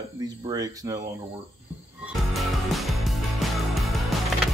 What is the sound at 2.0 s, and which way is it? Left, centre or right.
Music, centre.